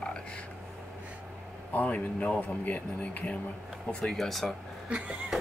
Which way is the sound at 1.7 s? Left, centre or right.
Left.